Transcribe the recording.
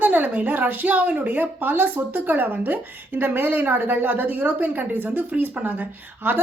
நிலைமையில ரஷ்யாவினுடைய பல சொத்துக்களை வந்து இந்த மேலை நாடுகள், அதாவது யூரோப்பியன் கண்ட்ரிஸ் வந்து ஃப்ரீஸ் பண்ணாங்க. அதை